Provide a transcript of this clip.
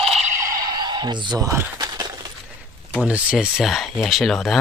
Zo'r. Bunisi esa yashil odam.